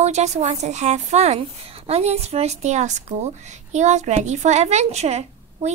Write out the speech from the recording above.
Just wanted to have fun. On his first day of school, he was ready for adventure.